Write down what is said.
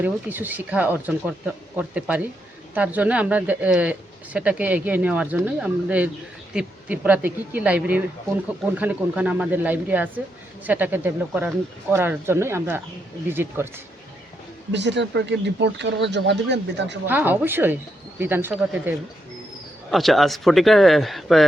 কিছু শিক্ষা অর্জন করতে পারি। তার জন্য আমরা সেটাকে এগিয়ে নেওয়ার জন্যই আমাদের ত্রিপুরাতে কী কী লাইব্রেরি, কোনখানে কোনখানে আমাদের লাইব্রেরি আছে, সেটাকে ডেভেলপ করার জন্যই আমরা ভিজিট করছি। ভিজিটের পর কি রিপোর্ট কারো জমা দিবেন বিধানসভা? হ্যাঁ, অবশ্যই বিধানসভাতে দেব। আচ্ছা, আজ ফটিকা।